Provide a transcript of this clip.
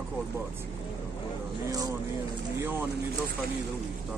Odbaci. Tako da nije on, ni dosta njih drugih.